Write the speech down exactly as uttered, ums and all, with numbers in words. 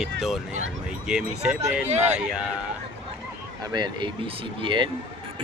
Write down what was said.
Doon, ayan, may G M A seven, may uh, ano ba yan, A B C B N.